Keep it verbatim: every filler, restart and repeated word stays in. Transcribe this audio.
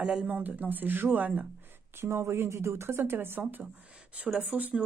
À l'allemande, non, c'est Joanne qui m'a envoyé une vidéo très intéressante sur la fausse